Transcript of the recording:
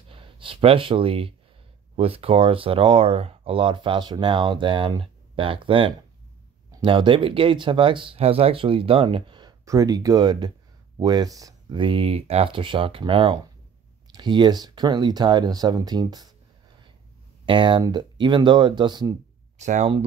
Especially with cars that are a lot faster now than back then. Now, David Gates has actually done pretty good with the Aftershock Camaro. He is currently tied in 17th, and even though it doesn't sound